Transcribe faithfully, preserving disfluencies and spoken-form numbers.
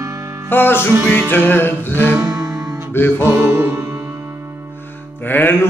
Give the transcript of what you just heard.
As we did them before. Then.